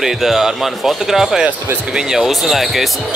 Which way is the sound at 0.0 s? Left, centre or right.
Centre.